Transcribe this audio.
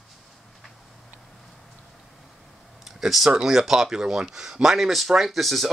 It's certainly a popular one. My name is Frank. This is